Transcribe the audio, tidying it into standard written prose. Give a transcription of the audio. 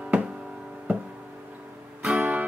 (no speech)